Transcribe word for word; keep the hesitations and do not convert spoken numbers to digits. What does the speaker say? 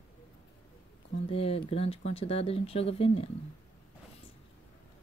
Quando é grande quantidade, a gente joga veneno.